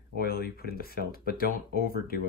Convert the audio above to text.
oil you put in the felt, but don't overdo